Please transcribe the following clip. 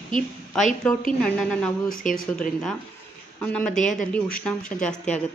ಈ high protein ಹಣ್ಣನ್ನು ನಾವು ಸೇವಿಸೋದ್ರಿಂದ ನಮ್ಮ ದೇಹದಲ್ಲಿ ಉಷ್ಣಾಂಶ ಜಾಸ್ತಿ ಆಗುತ್ತೆ.